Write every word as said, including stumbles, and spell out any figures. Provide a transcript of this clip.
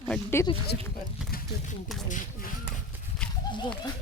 ಅಡ್ಡಿ.